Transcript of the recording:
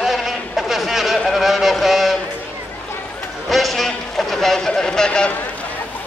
Emily op de vierde en dan hebben we nog Wesley op de vijfde en Rebecca.